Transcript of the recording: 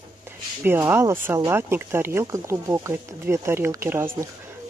Пиала, салатник, тарелка глубокая, две тарелки разных.